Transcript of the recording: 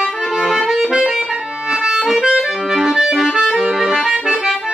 (no speech)